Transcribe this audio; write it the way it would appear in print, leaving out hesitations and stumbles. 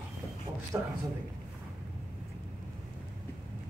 Oh, I'm stuck on something.